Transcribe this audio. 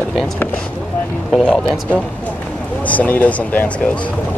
The Danskos? Are they all Dansko? Sanitas and Danskos.